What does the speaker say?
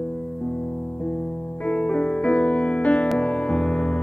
(no speech)